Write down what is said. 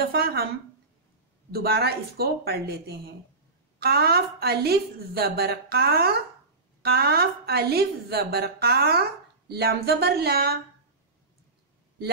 दफ़ा हम दोबारा इसको पढ़ लेते हैं। काफ अलिफ ज़बर का, काफ अलिफ ज़बर का, लाम ज़बर ला।